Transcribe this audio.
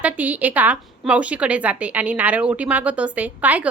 आता ती एका मावशीकडे जाते आणि नारळ ओटी मागत असते. काय ग?